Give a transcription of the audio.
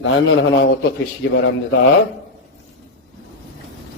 라면 하나하고 또 드시기 바랍니다.